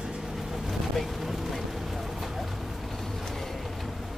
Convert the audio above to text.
Un vehículo.